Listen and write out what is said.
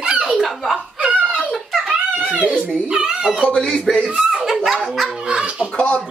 She hears me. I'm Congolese, babes. Like, I'm calm.